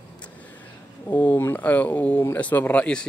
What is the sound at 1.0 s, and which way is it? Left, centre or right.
Speech, left.